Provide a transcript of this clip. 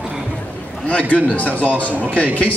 My goodness, that was awesome. Okay, Casey.